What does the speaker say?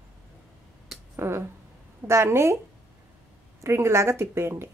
దాన్ని రింగ్ లాగా తిప్పేయండి.